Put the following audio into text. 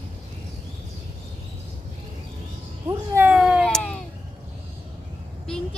Hurray! Pink.